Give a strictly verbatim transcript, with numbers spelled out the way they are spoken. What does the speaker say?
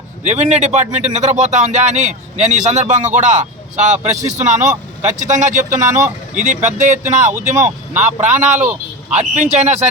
Revenue department నిద్రపోతా ఉందా అని నేను ఈ సందర్భంగా కూడా స- ప్రశ్నిస్తున్నాను. ఖచ్చితంగా చెప్తున్నాను, ఇది పెద్ద ఎత్తున ఉద్యమం. నా ప్రాణాలు అర్పించైనా సరే.